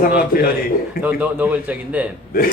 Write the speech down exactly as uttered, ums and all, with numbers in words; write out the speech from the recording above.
이상한 표현이. 너, 너, 노골적인데.